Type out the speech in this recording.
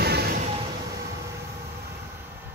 (no speech)